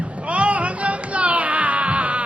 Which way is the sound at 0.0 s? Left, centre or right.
Right.